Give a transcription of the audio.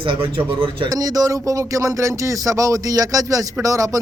साहेबांच्या बरोबर चर्चा आणि दोन उपमुख्यमंत्र्यांची सभा होती, एकाच व्यासपीठावर आपण.